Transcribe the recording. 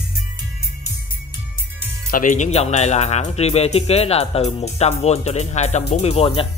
Tại vì những dòng này là hãng Ribe thiết kế là từ 100V cho đến 240V nha.